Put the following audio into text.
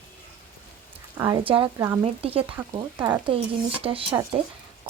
আর যারা গ্রামের দিকে থাকো তারা তো এই জিনিসটার সাথে।